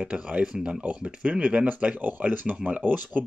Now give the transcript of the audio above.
Reifen dann auch mitfüllen. Wir werden das gleich auch alles nochmal ausprobieren.